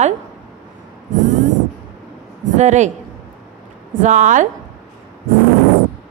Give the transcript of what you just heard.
ज़ ज़रे, ज़ाल।